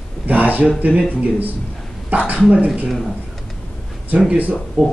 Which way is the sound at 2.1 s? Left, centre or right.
Right.